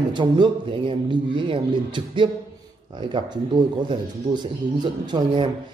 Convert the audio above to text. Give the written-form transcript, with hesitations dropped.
Ở trong nước thì anh em lưu ý anh em lên trực tiếp. Đấy, gặp chúng tôi, có thể chúng tôi sẽ hướng dẫn cho anh em.